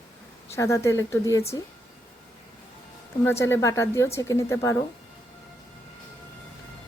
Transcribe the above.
সাদা তেল একটু দিয়েছি, তোমরা চাইলে বাটার দিয়েও ছেঁকে নিতে পারো।